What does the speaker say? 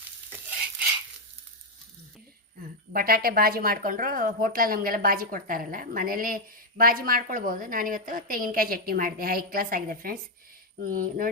ಬಟಾಟೆ ಬಾಜಿ ಮಾಡಿಕೊಂಡ್ರು ಹೋಟ್ಲಲ್ಲಿ ನಮಗೆಲ್ಲ ಬಾಜಿ ಕೊಡ್ತಾರಲ್ಲ, ಮನೇಲಿ ಬಾಜಿ ಮಾಡ್ಕೊಳ್ಬೋದು. ನಾನಿವತ್ತು ತೆಂಗಿನಕಾಯಿ ಚಟ್ನಿ ಮಾಡಿದೆ, ಹೈ ಕ್ಲಾಸ್ ಆಗಿದೆ ಫ್ರೆಂಡ್ಸ್. ನೋಡಿ.